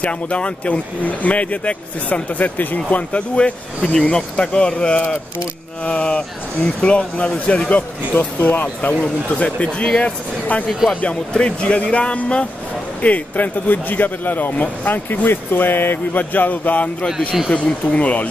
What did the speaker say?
Siamo davanti a un MediaTek 6752, quindi un octa-core con una velocità di clock piuttosto alta, 1.7 GHz. Anche qua abbiamo 3 GB di RAM e 32 GB per la ROM. Anche questo è equipaggiato da Android 5.1 Lollipop.